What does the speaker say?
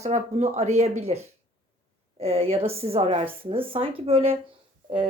Taraf bunu arayabilir. Ya da siz ararsınız. Sanki böyle.